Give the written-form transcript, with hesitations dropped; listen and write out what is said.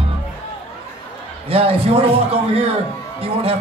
Yeah, if you want to walk over here, you won't have.